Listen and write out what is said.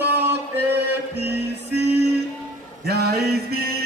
Of APC, there is.